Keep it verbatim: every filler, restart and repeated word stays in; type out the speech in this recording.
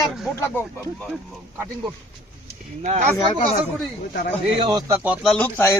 Boat লাগবো, cutting boat. এই অবস্থা, কতলা লোক চাই।